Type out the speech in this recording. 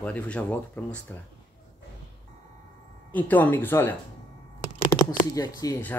Agora eu já volto para mostrar. Então, amigos, olha, eu consegui aqui já.